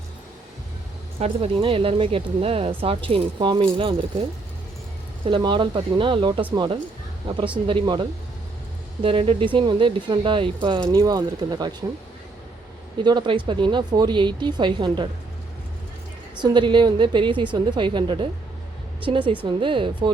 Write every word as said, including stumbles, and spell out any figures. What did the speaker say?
அடுத்து பார்த்திங்கன்னா எல்லாருமே கேட்டிருந்த ஷார்ட் செயின் ஃபார்மிங்கில் வந்திருக்கு. இதில் மாடல் பார்த்திங்கன்னா லோட்டஸ் மாடல், அப்புறம் சுந்தரி மாடல். இந்த ரெண்டு டிசைன் வந்து டிஃப்ரெண்ட்டாக இப்போ நியூவாக வந்திருக்கு இந்த கலெக்ஷன். இதோட ப்ரைஸ் பார்த்திங்கன்னா four eighty five hundred. சுந்தரிலே வந்து பெரிய சைஸ் வந்து ஃபைவ் ஹண்ட்ரடு, சின்ன சைஸ் வந்து ஃபோர்.